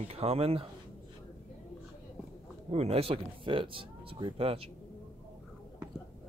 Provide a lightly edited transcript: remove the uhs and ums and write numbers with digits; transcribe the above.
Common. Ooh, nice looking Fitz. It's a great patch.